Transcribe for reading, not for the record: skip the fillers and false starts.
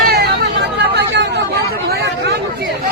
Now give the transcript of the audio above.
আমার বাচ্চা।